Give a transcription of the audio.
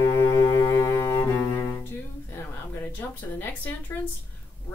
2, and I'm going to jump to the next entrance.